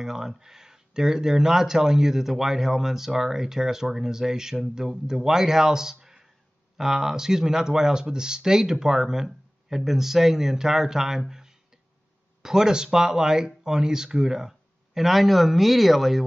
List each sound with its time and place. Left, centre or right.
0.0 s speech: centre